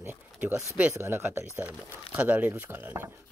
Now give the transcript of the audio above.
ね。っていうか、スペースがなかったりしたらもう飾れるからね。